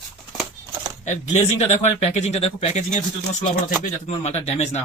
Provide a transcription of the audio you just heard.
এর গ্লেজিংটা দেখো আর প্যাকেজিংটা দেখো, প্যাকেজিং এর ভিতরে তোমার শোলা ভরা থাকবে যাতে তোমার মালটা ড্যামেজ না।